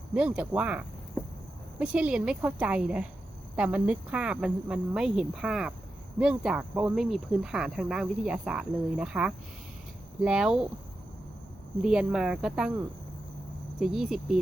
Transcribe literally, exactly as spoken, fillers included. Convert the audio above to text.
เนื่องจากว่า ไม่ใช่เรียนไม่เข้าใจนะ แต่มันนึกภาพมันมันไม่เห็นภาพ เนื่องจากว่ามันไม่มีพื้นฐานทางด้านวิทยาศาสตร์เลยนะคะ แล้ว เรียนมาก็ตั้ง จะ ยี่สิบ ปี